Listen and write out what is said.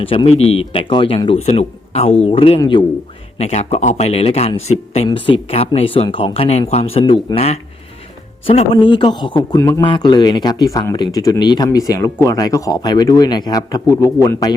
จะไม่ดีแต่ก็ยังดูสนุกเอาเรื่องอยู่นะครับ ก็เอาไปเลยแล้วกัน 10 เต็ม 10 ครับ ในส่วนของคะแนนความสนุกนะ สำหรับวันนี้ก็ขอขอบคุณมากๆเลยนะครับที่ฟังมาถึงจุดๆนี้ถ้ามีเสียงรบกวนอะไรก็ขออภัยไว้ด้วยนะครับ ถ้าพูดวกวนไป